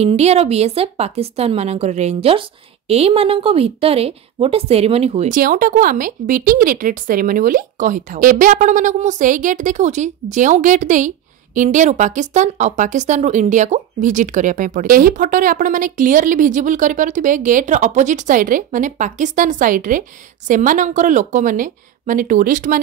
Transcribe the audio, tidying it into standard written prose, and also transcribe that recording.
ଇଣ୍ଡିଆର ବିଏସ୍ଏଫ୍, ପାକିସ୍ତାନ ମାନଙ୍କର ରେଞ୍ଜର୍ସ, ଏଇମାନଙ୍କ ଭିତରେ ଗୋଟେ ସେରିମନି ହୁଏ, ଯେଉଁଟାକୁ ଆମେ beating retreat ceremony ବୋଲି କହିଥାଉ। ଏବେ ଆପଣମାନଙ୍କୁ ମୁଁ ସେଇ ଗେଟ୍ ଦେଖାଉଛି, ଯେଉଁ ଗେଟ୍ ଦେଇ ଇଣ୍ଡିଆରୁ ପାକିସ୍ତାନ ଆଉ ପାକିସ୍ତାନରୁ ଇଣ୍ଡିଆକୁ ଭିଜିଟ୍ କରିବା ପାଇଁ ପଡ଼େ। ଏହି ଫଟୋରେ ଆପଣମାନେ କ୍ଲିୟରଲି ଭିଜିବୁଲ୍ କରିପାରୁଥିବେ, ଗେଟ୍ର ଅପୋଜିଟ୍ ସାଇଡ୍ରେ, ମାନେ ପାକିସ୍ତାନ ସାଇଡ୍ରେ ସେମାନଙ୍କର ଲୋକମାନେ, ମାନେ ଟୁରିଷ୍ଟ ମାନେ।